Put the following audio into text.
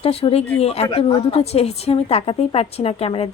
সরে গিয়ে এত রোদ উঠেছে যে আমি তাকাতেই পারছি না ক্যামেরার।